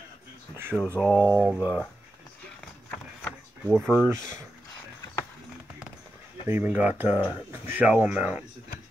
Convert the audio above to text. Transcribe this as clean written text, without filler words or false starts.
It shows all the woofers. They even got shallow mount.